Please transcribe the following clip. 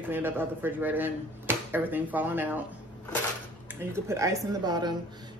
Picking it up out the refrigerator and everything falling out. And you can put ice in the bottom.